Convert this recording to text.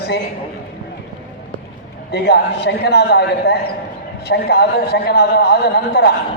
ಈಗ ಶಂಖನಾದ ಆಗುತ್ತೆ. ಶಂಖನಾದ ಆದ ನಂತರ.